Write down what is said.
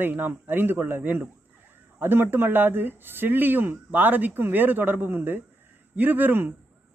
நாம் அறிந்து கொள்ள வேண்டும். அது மட்டுமல்லாது ஷெல்லியும் பாரதிக்கும் வேறு தொடர்பும் உண்டு. இருவரும்.